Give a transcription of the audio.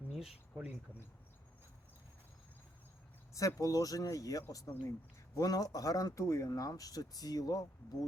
Між колінками. Це положення є основним. Воно гарантує нам, що тіло буде.